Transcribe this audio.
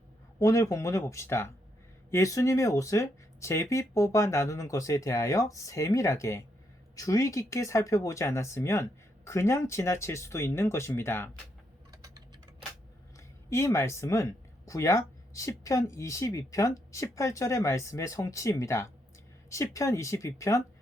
오늘 본문을 봅시다. 예수님의 옷을 제비 뽑아 나누는 것에 대하여 세밀하게 주의 깊게 살펴보지 않았으면 그냥 지나칠 수도 있는 것입니다. 이 말씀은 구약 시편 22편 18절의 말씀의 성취입니다. 시편 22편.